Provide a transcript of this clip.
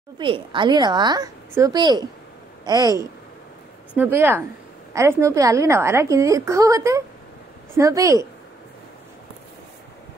Snoopy అలిగినావా? సూపి ఏయ్ స్నూపీగా, అరే Snoopy అలిగినావా? అరే కింద తీసుకోపోతే స్నూపీ.